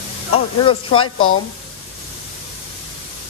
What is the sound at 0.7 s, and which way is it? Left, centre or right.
Speech, centre.